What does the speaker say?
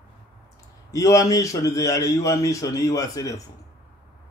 Your mission, they are your mission yourself.